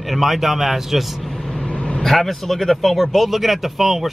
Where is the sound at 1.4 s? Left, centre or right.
Left.